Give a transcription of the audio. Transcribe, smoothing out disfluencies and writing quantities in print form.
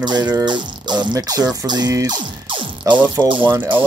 Generator, mixer for these, LFO1,